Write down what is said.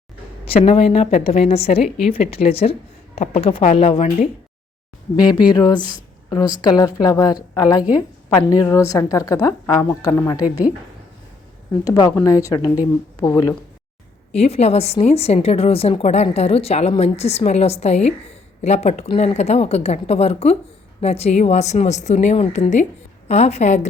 చిన్నవైనా పెద్దవైనా సరే ఈ ఫెర్టిలైజర్ తప్పక ఫాలో అవ్వండి. Baby rose, rose colour flower, అలాగే పన్నీర్ రోజ్ అంటారు కదా, ఆ మొక్క అన్నమాట ఇది. ఎంత బాగున్నాయో చూడండి పువ్వులు. ఈ ఫ్లవర్స్ని సెంటెడ్ రోజ్ అని కూడా అంటారు. చాలా మంచి స్మెల్ వస్తాయి. ఇలా పట్టుకున్నాను కదా, ఒక గంట వరకు నా చెయ్యి వాసన వస్తూనే ఉంటుంది. ఆ ఫ్యాగ్రెన్స్.